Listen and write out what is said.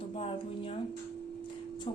Barbunya. Çok